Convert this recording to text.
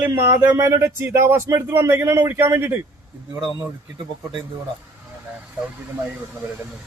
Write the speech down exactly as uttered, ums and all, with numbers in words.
മാധവമേനോന്റെ ചിതാഭസ്മം എടുത്ത് വന്നേക്കണ ഒഴിക്കാൻ വേണ്ടിട്ട്. ഇവിടെ ഒന്ന് ഒഴുക്കിട്ട് പൊക്കോട്ടെ. ഇന്ദുവിടെ. സൗജന്യമായി ഇവിടുന്ന്.